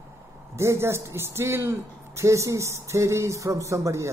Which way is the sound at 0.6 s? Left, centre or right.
Right.